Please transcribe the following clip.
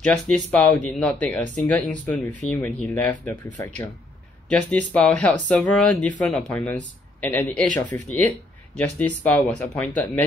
Justice Pao did not take a single inkstone with him when he left the prefecture. Justice Pao held several different appointments, and at the age of 58, Justice Pao was appointed